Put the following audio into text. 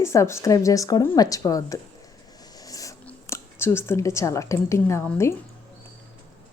Subscribe చేసుకోవడం మర్చిపోవద్దు. చూస్తుంటే చాలా టెంప్టింగ్గా ఉంది.